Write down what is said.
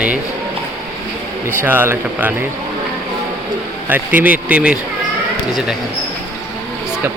বিশাল একটা প্রাণী। আর তিমির, তিমির, এই যে দেখেন। इसका।